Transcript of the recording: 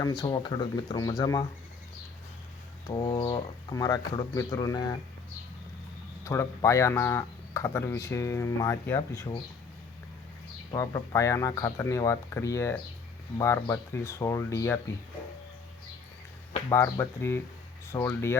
કેમ છો ખેડૂત મિત્રો, મજામાં? તો અમારા ખેડૂત મિત્રોને થોડાક પાયાના ખાતર વિશે માહિતી આપીશું. તો આપણે પાયાના ખાતરની વાત કરીએ, 12-32-16 ડીએપી, 12-32-16.